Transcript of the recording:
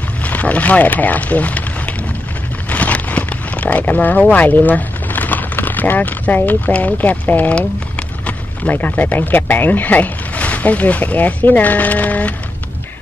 行開嚟睇下先，就係咁啊，好懷念啊！格仔餅夾餅，唔係格仔餅夾餅，係跟住食嘢先啊！